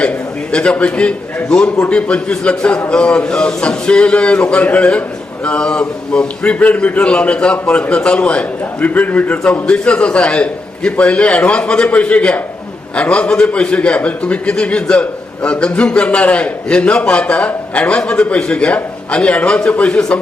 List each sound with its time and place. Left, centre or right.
0.5 s a man's voice: centre